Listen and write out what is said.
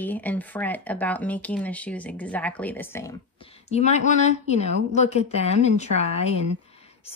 And fret about making the shoes exactly the same. You might want to, you know, look at them and try and